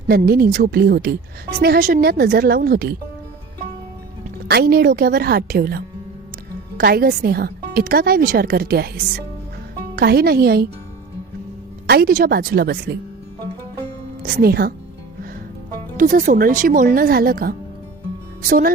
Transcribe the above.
नंदिनी झोपली होती. स्नेहा शून्यात नजर लावून होती. आईने डोक्यावर हात ठेवला. काय ग स्नेहा, इतका काय विचार करते आहेस? काही नाही आई. आई तिच्या बाजूला बसली. स्नेहा, तुझं सोनलशी बोलणं झालं का? सोनल.